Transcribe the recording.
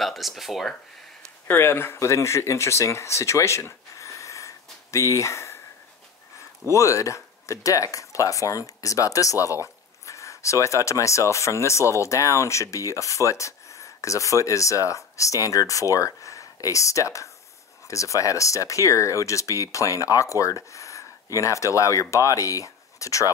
About this before. Here I am with an interesting situation. The wood, the deck platform, is about this level. So I thought to myself, from this level down should be a foot, because a foot is standard for a step. Because if I had a step here, it would just be plain awkward. You're going to have to allow your body to travel.